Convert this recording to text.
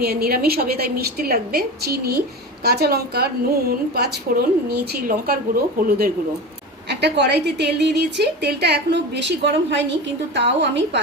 নিরামিষ হবে তাই মিষ্টি লাগবে, চিনি, কাঁচা লঙ্কা, নুন, পাঁচফোড়ন নিয়েছি, লঙ্কার গুঁড়ো, হলুদের গুঁড়ো। একটা কড়াইতে তেল দিয়ে দিয়েছি। তেলটা এখনও বেশি গরম হয়নি, কিন্তু তাও আমি